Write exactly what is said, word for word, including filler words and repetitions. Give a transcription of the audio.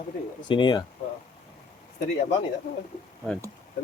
Sini lah. Straight abang ni tak apa. Kan.